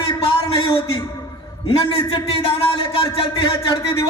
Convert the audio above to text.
पार नहीं होती। नन्ही चिट्टी दाना लेकर चलती है चढ़ती दीवार।